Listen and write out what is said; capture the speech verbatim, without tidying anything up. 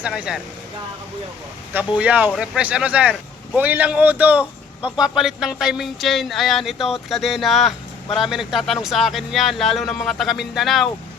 Sa kayo, sir? Kabuyaw po. Kabuyaw. Refresh ano, sir? Kung ilang odo, magpapalit ng timing chain. Ayan, ito, kadena. Marami nagtatanong sa akin yan, lalo ng mga taga Mindanao.